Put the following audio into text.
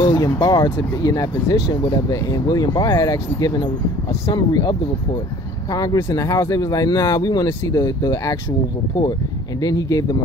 William Barr to be in that position, whatever. And William Barr had actually given a summary of the report. Congress and the House, they was like, nah, we want to see the actual report. And then he gave them a